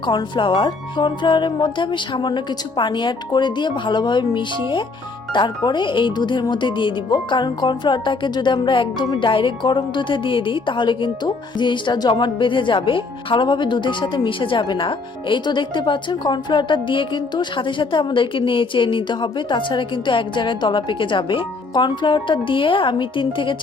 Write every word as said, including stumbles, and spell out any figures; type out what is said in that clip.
Cornflour. কর্নফ্লাওয়ারের মধ্যে আমি সামান্য কিছু পানি অ্যাড করে দিয়ে ভালোভাবে মিশিয়ে তারপরে এই দুধের মধ্যে দিয়ে দিব, কারণ কর্নফ্লাওয়ারটাকে যদি আমরা একদমই ডাইরেক্ট গরম দুধে দিয়ে দিই তাহলে কিন্তু জিনিসটা জমাট বেঁধে যাবে, ভালোভাবে দুধের সাথে মিশে যাবে না। এই তো দেখতে পাচ্ছেন, কর্নফ্লাওয়ারটা দিয়ে কিন্তু সাথে সাথে আমাদেরকে নিয়ে চেয়ে নিতে হবে, তাছাড়া কিন্তু এক জায়গায় দলা পেকে যাবে। কর্নফ্লাওয়ারটা দিয়ে আমি তিন থেকে